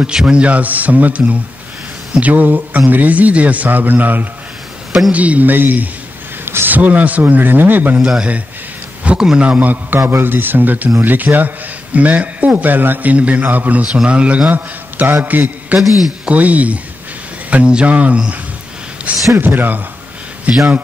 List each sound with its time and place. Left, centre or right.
0.0 s a man's voice: centre; by 8.0 s right
9.0 s a man's voice: centre
9.5 s a man's voice: right
14.5 s a man's voice: right
19.3 s a man's voice: right